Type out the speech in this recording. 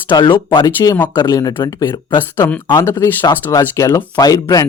రాష్ట్రాల్లో పరిచయం అక్కర్లేనటువంటి పేరు. ప్రస్తుతం ఆంధ్రప్రదేశ్ రాష్ట్ర రాజకీయాల్లో ఫైర్ బ్రాండ్.